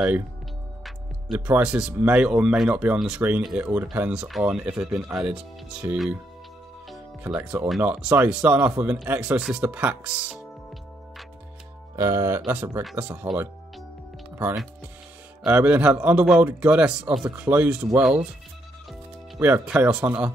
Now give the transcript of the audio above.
So the prices may or may not be on the screen. It all depends on if they've been added to Collector or not. So starting off with an Exosister Pax. That's a holo, apparently. We then have Underworld Goddess of the Closed World. We have Chaos Hunter.